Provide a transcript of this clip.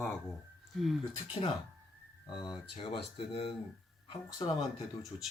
하고 그리고 특히나 제가 봤을 때는 한국 사람한테도 좋지.